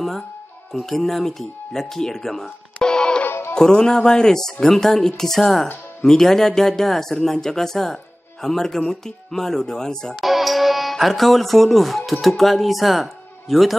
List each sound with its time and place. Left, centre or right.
0.7 s speech: centre
3.3 s music: left
3.5 s speech: centre
10.2 s music: centre
12.1 s speech: centre